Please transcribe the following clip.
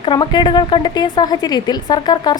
ക്രമക്കേടുകൾ കണ്ടെത്തിയ സാഹചര്യത്തിൽ സർക്കാർ.